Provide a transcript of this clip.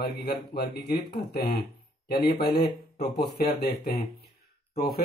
वर्गीकृत करते हैं। चलिए पहले ट्रोपोस्फेयर देखते हैं।